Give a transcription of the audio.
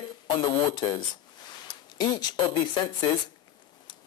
On the waters. Each of these senses.